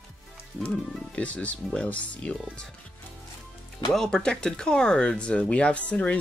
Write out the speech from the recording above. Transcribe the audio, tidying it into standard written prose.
Ooh, this is well sealed. Well protected cards! We have Cinderace,